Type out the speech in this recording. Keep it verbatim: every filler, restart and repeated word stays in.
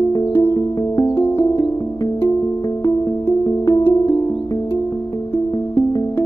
(no speech)